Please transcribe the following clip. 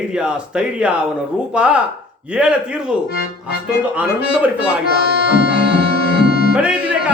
ಧೈರ್ಯ, ಸ್ಥೈರ್ಯ, ಅವನ ರೂಪ ಏಳ ತೀರ್ದು ಅಷ್ಟೊಂದು ಆನಂದಭರಿತವಾಗಿದ್ದಾನೆ ಮಹಾನುಭಾವ. ಕಳೆಯುತ್ತಿದೆ.